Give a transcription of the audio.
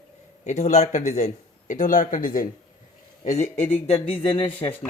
এটা হলো আরেকটা ডিজাইন, এটা হলো আরেকটা ডিজাইন। এই যে এদিকটা ডিজাইনের শেষ নাই।